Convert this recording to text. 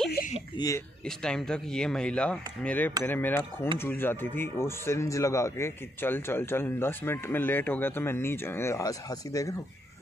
ये इस टाइम तक ये महिला मेरा खून चूस जाती थी, वो सिरिंज लगा के कि चल चल चल, 10 मिनट में लेट हो गया तो मैं नीचे हंसी देख रहा हूँ।